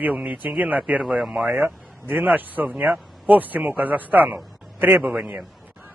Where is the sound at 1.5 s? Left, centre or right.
Right.